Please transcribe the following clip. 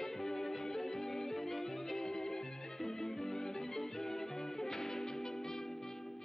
(no speech)